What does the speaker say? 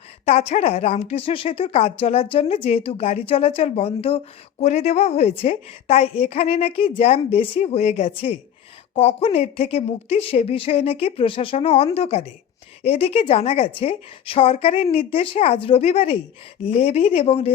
তাছাড়া রামকৃষ্ণ সেতুর কাজ চলার জন্য যেহেতু গাড়ি চলাচল বন্ধ করে দেওয়া হয়েছে, তাই এখানে নাকি জ্যাম বেশি হয়ে গেছে। কখন এর থেকে মুক্তি সে বিষয়ে নাকি প্রশাসনও অন্ধকারে। এদিকে জানা গেছে, সরকারের নির্দেশে আজ রবিবারেই লেভির এবং